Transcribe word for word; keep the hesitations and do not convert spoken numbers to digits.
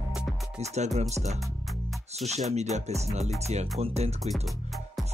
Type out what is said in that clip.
Instagram star, social media personality and content creator.